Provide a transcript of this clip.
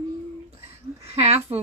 Half of